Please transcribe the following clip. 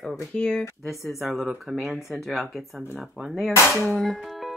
Over here, this is our little command center. I'll get something up on there soon.